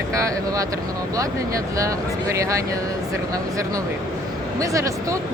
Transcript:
Елеваторного обладнання для зберігання зернових. Ми зараз тут.